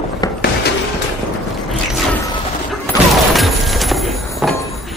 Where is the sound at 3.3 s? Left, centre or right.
Centre.